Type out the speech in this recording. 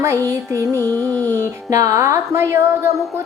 మైతిని నా ఆత్మయోగముకు.